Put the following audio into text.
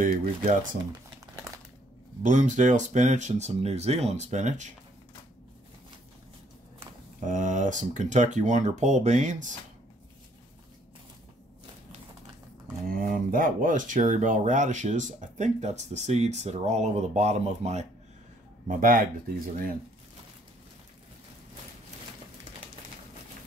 We've got some Bloomsdale spinach and some New Zealand spinach. Some Kentucky Wonder pole beans. That was Cherry Bell radishes. I think that's the seeds that are all over the bottom of my bag that these are in.